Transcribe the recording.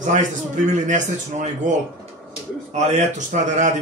Zaista smo primili nesrećno onaj gol, ali eto, šta da radimo.